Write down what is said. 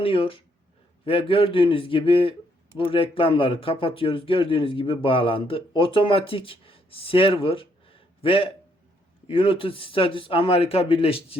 Ve gördüğünüz gibi bu reklamları kapatıyoruz. Gördüğünüz gibi bağlandı. Otomatik server ve United States Amerika Birleşik.